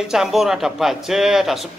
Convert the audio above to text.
Campur ada bajai, ada.